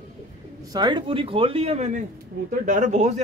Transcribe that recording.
Side पूरी खोल ली है मैंने, कबूतर डर बहुत।